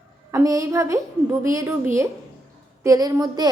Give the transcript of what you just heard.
আমি এইভাবে ডুবিয়ে ডুবিয়ে তেলের মধ্যে।